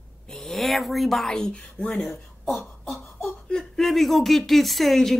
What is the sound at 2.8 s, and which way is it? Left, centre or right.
Beatboxing, centre.